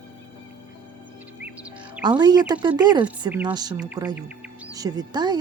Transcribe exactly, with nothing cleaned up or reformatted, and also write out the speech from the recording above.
Але є таке деревце в нашому краю, що вітає.